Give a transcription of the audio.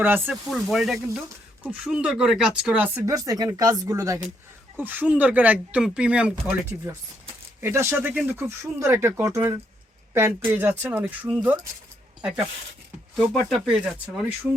আছে, ফুল বডিটা কিন্তু খুব সুন্দর করে কাজ করা আছে ভিউয়ার্স। এখানে কাজগুলো দেখেন খুব সুন্দর করে, একদম premium quality viewers. এটার সাথে কিন্তু খুব সুন্দর একটা কটনের প্যান্ট পেয়ে যাচ্ছেন, অনেক সুন্দর একটা দোপাট্টা পেয়ে যাচ্ছেন, অনেক সুন্দর।